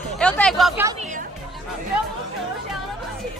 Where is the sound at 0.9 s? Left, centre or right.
Right.